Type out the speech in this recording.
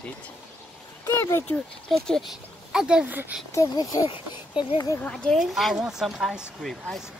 I want some ice cream. Ice.